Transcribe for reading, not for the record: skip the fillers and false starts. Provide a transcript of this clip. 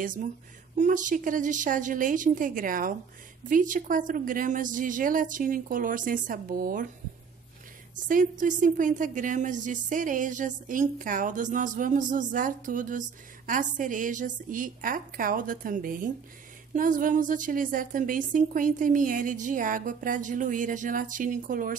Uma xícara de chá de leite integral, 24 gramas de gelatina incolor sem sabor, 150 gramas de cerejas em caldas. Nós vamos usar tudo, as cerejas e a calda também. Nós vamos utilizar também 50 ml de água para diluir a gelatina incolor.